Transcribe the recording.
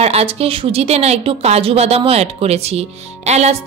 আর আজকে সুজিতে না একটু কাজু বাদামও অ্যাড করেছি, এলাচ।